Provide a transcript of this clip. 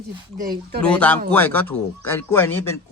ดูตามกล้วยก็ถูกไอ้กล้วยนี้เป็น